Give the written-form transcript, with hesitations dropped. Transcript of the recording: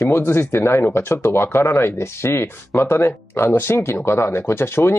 紐づいてないのかちょっとわからないですし、またね、新規の方はね、こちら承認